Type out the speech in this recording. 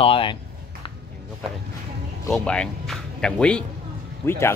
Bạn cà phê của ông bạn Trần Quý, Quý Trần.